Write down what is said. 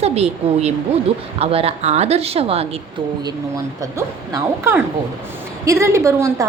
ಬೇಕು ಎಂಬುದು ಅವರ ಆದರ್ಶವಾಗಿತ್ತು ಎನ್ನುವಂಥದ್ದು ನಾವು ಕಾಣ್ಬೋದು. ಇದರಲ್ಲಿ ಬರುವಂತಹ.